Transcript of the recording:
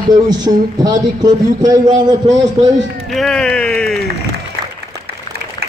Goes to Caddy Club UK. Round of applause, please. Yay!